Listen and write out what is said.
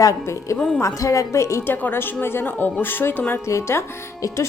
রাখবে এবং মাথায় রাখবে এইটা করার সময় যেন অবশ্যই তোমার ক্লেটা একটু।